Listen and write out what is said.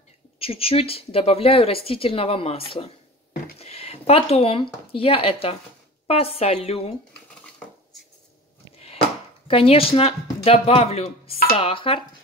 Чуть-чуть добавляю растительного масла. Потом я это посолю. Конечно, добавлю сахар.